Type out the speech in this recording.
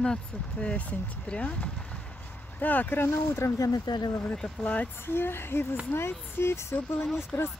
15 сентября. Так, рано утром я напялила вот это платье. И вы знаете, все было неспроста.